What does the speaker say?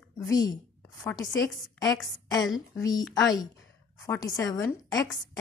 V, 46 XLVI, 47 XLII.